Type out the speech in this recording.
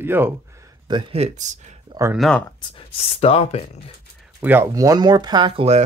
Yo, the hits are not stopping. We got one more pack left.